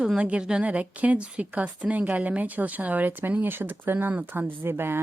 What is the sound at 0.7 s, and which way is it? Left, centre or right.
A woman's voice, right.